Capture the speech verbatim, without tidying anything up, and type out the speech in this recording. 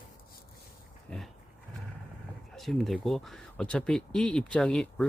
예, 하시면 되고, 어차피 이 입장이 올라.